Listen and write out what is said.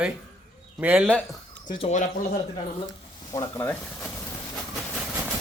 മേളിൽ ഇച്ചിരി ചോലപ്പുള്ള സ്ഥലത്തിട്ടാണ് നമ്മൾ ഉണക്കണത്.